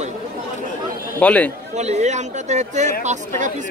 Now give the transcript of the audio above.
বলে। বলে এই আমটাতে হচ্ছে 5 টাকা পিস।